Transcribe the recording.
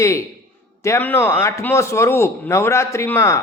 તેમનો આઠમો સ્વરૂપ નવરાત્રિમાં.